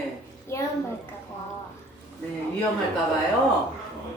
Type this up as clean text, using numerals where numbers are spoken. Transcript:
위험할까 봐. 네, 위험할까 봐요.